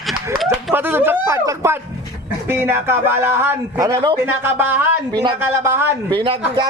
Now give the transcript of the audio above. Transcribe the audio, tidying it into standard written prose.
Jackpot ito, jackpot, jackpot. Pinakabalahan. Ano, ano? Pinakabahan. Pinakalabahan.